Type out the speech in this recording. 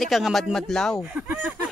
Ka nga madmadlaw.